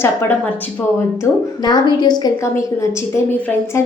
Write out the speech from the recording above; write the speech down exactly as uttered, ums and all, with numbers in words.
చెప్పడం మర్చిపోవద్దు. నా వీడియోస్ కనుక మీకు నచ్చితే మీ ఫ్రెండ్స్ అండ్.